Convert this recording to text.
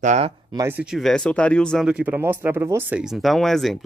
tá? Mas se tivesse, eu estaria usando aqui para mostrar para vocês. Então, um exemplo.